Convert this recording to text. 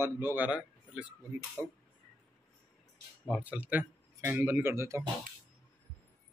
बाद ब्लॉग आ रहा है, पहले इसको बंद करता हूँ, बाहर चलते हैं, फैन बंद कर देता हूँ।